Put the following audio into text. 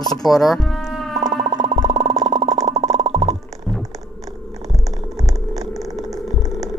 Supporter.